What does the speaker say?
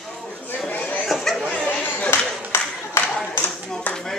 This is gonna be a